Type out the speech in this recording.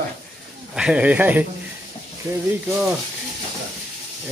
Ay, ay, ay. Qué rico.